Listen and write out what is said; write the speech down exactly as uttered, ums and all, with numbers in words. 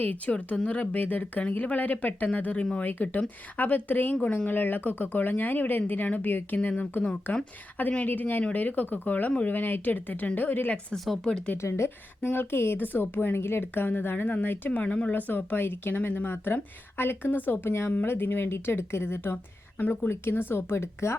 തേച്ച് കൊടുത്തൊന്ന് റബ്ബ് ചെയ്തെടുക്കുകയാണെങ്കിൽ വളരെ പെട്ടെന്ന് അത് റിമൂവ് ആയി കിട്ടും. അപ്പോൾ ഇത്രയും ഗുണങ്ങളുള്ള കൊക്കക്കോള ഞാനിവിടെ എന്തിനാണ് ഉപയോഗിക്കുന്നതെന്ന് നമുക്ക് നോക്കാം. അതിന് വേണ്ടിയിട്ട് ഞാനിവിടെ ഒരു കൊക്കക്കോള മുഴുവനായിട്ട് എടുത്തിട്ടുണ്ട്. ഒരു ലക്സ് സോപ്പ് എടുത്തിട്ടുണ്ട്. നിങ്ങൾക്ക് ഏത് സോപ്പ് വേണമെങ്കിലും എടുക്കാവുന്നതാണ്. നന്നായിട്ട് മണമുള്ള സോപ്പായിരിക്കണം എന്ന് മാത്രം. അലക്കുന്ന സോപ്പ് നമ്മൾ ഇതിന് വേണ്ടിയിട്ട് എടുക്കരുത് കേട്ടോ. നമ്മൾ കുളിക്കുന്ന സോപ്പ് എടുക്കുക.